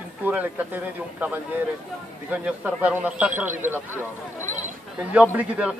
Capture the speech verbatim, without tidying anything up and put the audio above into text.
Cintura e le catene di un cavaliere bisogna osservare una sacra rivelazione, che gli obblighi del